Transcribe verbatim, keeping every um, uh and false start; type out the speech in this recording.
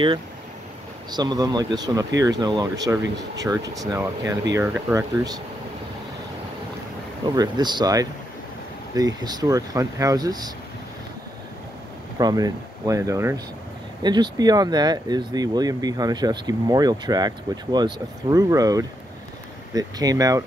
Here, some of them, like this one up here, is no longer serving as a church. It's now a canopy erectors. Over at this side, the historic Hunt houses, prominent landowners. And just beyond that is the William B. Honachefsky Memorial Tract, which was a through road that came out.